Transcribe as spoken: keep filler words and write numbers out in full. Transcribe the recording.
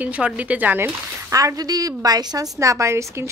Screenshot দিতে জানেন। আর যদি বাই চান্স না পারেন স্ক্রিন।